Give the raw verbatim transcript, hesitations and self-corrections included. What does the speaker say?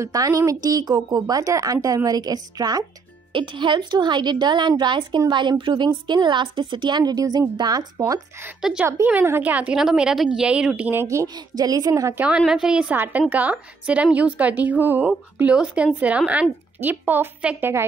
Multani mitti, cocoa butter and turmeric extract. It helps to hydrate dull and dry skin while improving skin elasticity and reducing dark spots. तो जब भी मैं नहा के आती हूँ ना, तो मेरा तो यही रूटीन है कि जल्दी से नहा के आऊँ एंड मैं फिर ये सैटन का सिरम यूज़ करती हूँ, glow skin serum, and ये परफेक्ट है।